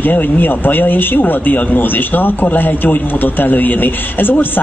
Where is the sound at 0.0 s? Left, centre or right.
Left.